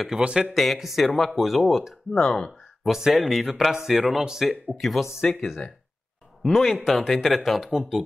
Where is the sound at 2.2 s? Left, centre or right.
Centre.